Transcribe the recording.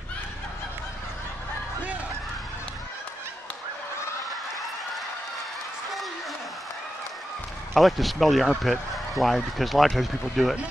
I like to smell the armpit line because a lot of times people do it.